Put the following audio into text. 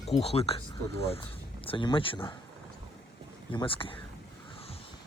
Кухлик. 120. Це Німеччина? Німецький.